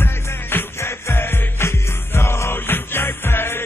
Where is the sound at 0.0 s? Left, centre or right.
Left.